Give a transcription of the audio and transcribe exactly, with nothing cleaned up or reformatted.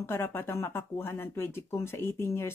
Karapatang makakuha ng 퇴직금 sa eighteen years.